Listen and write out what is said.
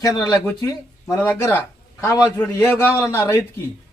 కేంద్రాలకు వచ్చి మన దగ్గర కావాల్సిన ఏ కావాలన్నా రైతుకి.